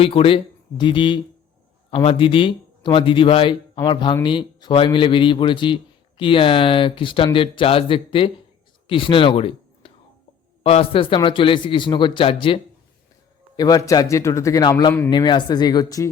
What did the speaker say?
করে দিদি, আমার দিদি, তোমার দিদি ভাই, আমার ভাগ্নি সবাই মিলে বেরিয়ে পড়েছি কি খ্রিস্টানদের চার্চ দেখতে কৃষ্ণনগরে। আস্তে আস্তে আমরা চলে এসেছি কৃষ্ণনগর চার্চে। এবার চার্চে টোটো থেকে নামলাম, নেমে আস্তে আস্তে এগোচ্ছি।